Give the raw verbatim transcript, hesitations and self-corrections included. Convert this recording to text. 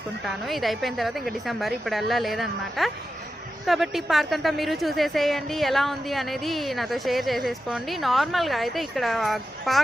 అనుకుంటాను. ఇది అయిపోయిన తర్వాత ఇంకా డిసెంబర్, ఇప్పుడు వెళ్ళలేదన్నమాట. కాబట్టి పార్క్ అంతా మీరు చూసేసేయండి, ఎలా ఉంది అనేది నాతో షేర్ చేసేసుకోండి. నార్మల్గా అయితే ఇక్కడ పార్క్.